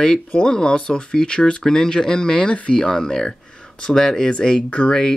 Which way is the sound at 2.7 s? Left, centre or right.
Centre.